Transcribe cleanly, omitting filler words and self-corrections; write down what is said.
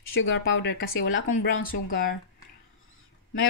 Sugar powder kasi wala akong brown sugar.